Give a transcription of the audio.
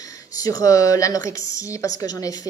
Sur l'anorexie, parce que j'en ai fait.